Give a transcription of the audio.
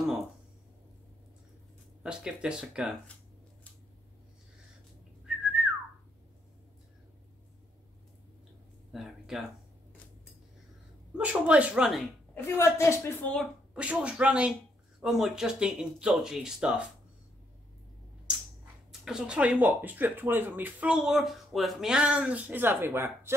Come on. Let's give this a go. There we go. I'm not sure why it's running. Have you had this before? Was yours running? Or am I just eating dodgy stuff? Because I'll tell you what, it's dripped all over my floor, all over my hands, it's everywhere.